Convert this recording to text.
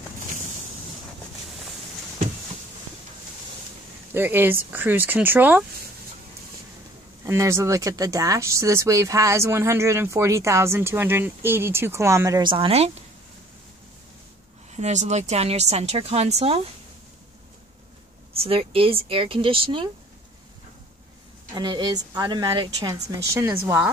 There is cruise control. And there's a look at the dash. So this Wave has 140,282 kilometers on it. And there's a look down your center console. So there is air conditioning. And it is automatic transmission as well.